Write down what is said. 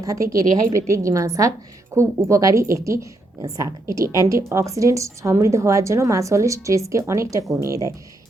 ব্যথা থেকে রেহাই পেতে গিমা শাক খুব উপকারী একটি শাক। এটি অ্যান্টিঅক্সিডেন্ট সমৃদ্ধ হওয়ার জন্য মাসলের স্ট্রেসকে অনেকটা কমিয়ে দেয়।